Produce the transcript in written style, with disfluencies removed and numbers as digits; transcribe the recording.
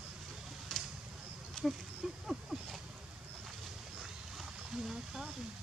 ណាថត។